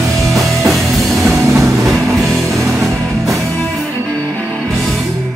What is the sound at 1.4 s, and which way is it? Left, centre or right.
Music, right.